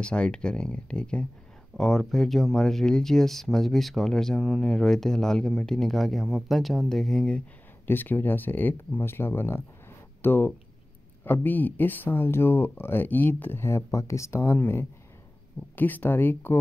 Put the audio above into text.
Decide करेंगे, ठीक है। और फिर जो हमारे रिलीजियस मजहबी स्कॉलर्स हैं, उन्होंने रोयत हिलाल कमेटी ने कहा कि हम अपना चांद देखेंगे, जिसकी वजह से एक मसला बना। तो अभी इस साल जो ईद है पाकिस्तान में, किस तारीख को?